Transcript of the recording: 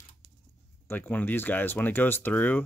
Like one of these guys, when it goes through,